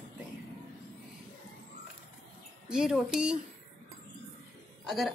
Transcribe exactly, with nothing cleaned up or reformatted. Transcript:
ये रोटी अगर।